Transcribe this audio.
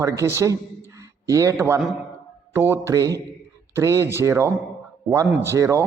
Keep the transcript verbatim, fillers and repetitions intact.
ಸಂಪರ್ಕಿಸಿ eight one two three three zero one zero.